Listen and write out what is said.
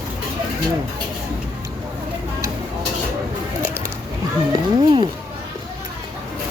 อืม อื้อหือ